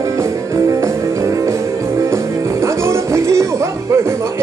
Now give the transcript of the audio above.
I'm gonna pick you up in my